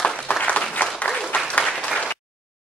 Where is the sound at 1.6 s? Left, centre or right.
Centre.